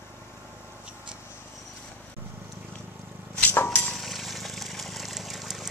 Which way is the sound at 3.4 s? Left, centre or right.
Left.